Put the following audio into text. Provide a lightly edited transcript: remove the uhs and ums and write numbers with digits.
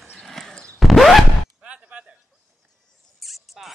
Better, better.